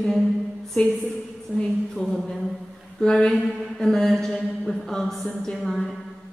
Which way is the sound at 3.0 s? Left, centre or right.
Centre.